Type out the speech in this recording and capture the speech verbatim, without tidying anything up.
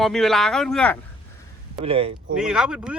พอมีเวลาครับเพื่อน ไปเลย ๆนี่ครับเพื่